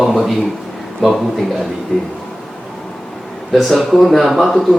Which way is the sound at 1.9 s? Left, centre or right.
Centre.